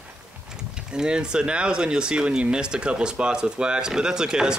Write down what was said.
And then, so now is when you'll see when you missed a couple spots with wax, but that's okay, that's